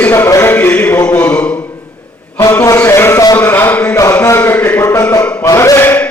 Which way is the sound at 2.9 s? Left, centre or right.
Left.